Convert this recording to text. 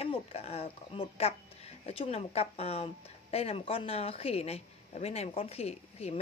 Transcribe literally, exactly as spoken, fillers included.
Một uh, một cặp, nói chung là một cặp, uh, đây là một con uh, khỉ này, ở bên này một con khỉ khỉ.